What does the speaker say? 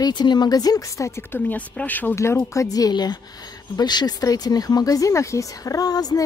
Строительный магазин, кстати, кто меня спрашивал, для рукоделия. В больших строительных магазинах есть разные.